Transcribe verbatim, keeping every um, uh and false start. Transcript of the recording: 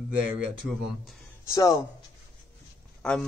There, we got two of them. So, I'm.